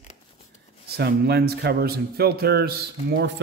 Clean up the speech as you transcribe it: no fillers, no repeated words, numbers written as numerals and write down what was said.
Some lens covers and filters, more